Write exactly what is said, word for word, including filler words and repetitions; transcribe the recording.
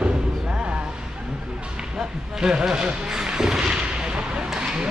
Look, look.